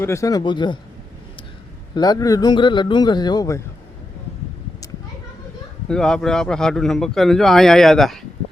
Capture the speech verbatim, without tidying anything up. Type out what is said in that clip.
છે ને બુધા લાડડી ડુંગર એટલે ડુંગર છે હો ભાઈ. જો આપણે આપણા હાડુના મકાન જો અહીંયા આવ્યા હતા.